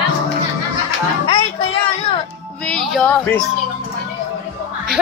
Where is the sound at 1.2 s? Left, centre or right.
Left.